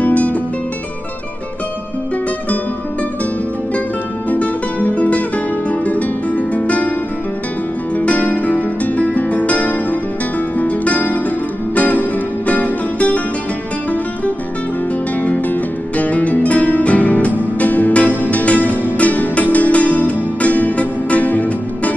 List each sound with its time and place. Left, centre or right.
0.0 s music: left
4.3 s music: left
7.9 s music: left
15.1 s music: left